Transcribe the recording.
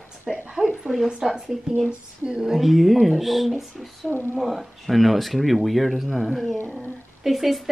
But hopefully you'll start sleeping in soon. Yes. Although we'll miss you so much. I know, it's going to be weird, isn't it? Yeah. This is